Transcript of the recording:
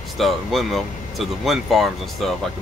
Stuff, windmill to the wind farms and stuff, like the